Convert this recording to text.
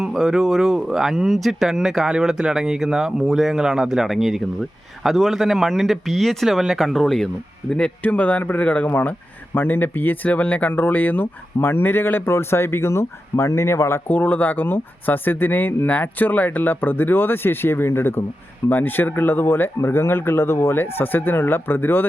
ഒരു 5 ടണ്ണ് കാലിവളത്തിൽ അടങ്ങിയിരിക്കുന്ന മൂലകങ്ങളാണ് അതിലടങ്ങിയിരിക്കുന്നത്. അതുപോലെ തന്നെ മണ്ണിന്റെ pH ലെവലിനെ കൺട്രോൾ ചെയ്യുന്നു. ഇതിന്റെ ഏറ്റവും പ്രധാനപ്പെട്ട ഒരു ഘടകമാണ് മണ്ണിന്റെ pH ലെവലിനെ കൺട്രോൾ ചെയ്യുന്നു, മണ്ണിരകളെ പ്രോത്സാഹിപ്പിക്കുന്നു, മണ്ണിനെ വളക്കൂറുള്ളതാക്കുന്നു, സസ്യത്തിനെ നാച്ചുറലായിട്ടുള്ള പ്രതിരോധ ശേഷിയെ വീണ്ടെടുക്കുന്നു. മനുഷ്യർക്കുള്ളതുപോലെ മൃഗങ്ങൾക്കുള്ളതുപോലെ സസ്യത്തിനുള്ള പ്രതിരോധ.